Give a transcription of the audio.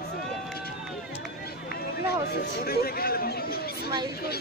ହସୁଛି, ସ୍ମାଇଲ୍।